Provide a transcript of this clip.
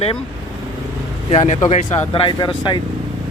Yan, ito guys, sa driver side.